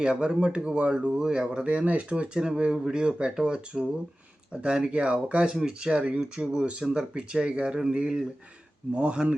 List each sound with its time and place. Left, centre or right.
0.0 s speech: centre
5.5 s speech: centre
5.9 s speech: right